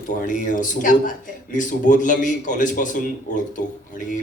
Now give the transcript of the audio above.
आणि सुबोध बात है. मी सुबोधला मी कॉलेजपासून ओळखतो आणि.